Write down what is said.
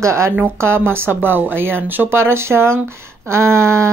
Gaano ka masabaw. Ayan. So, para siyang